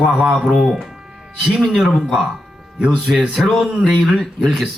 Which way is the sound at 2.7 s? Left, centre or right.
Right.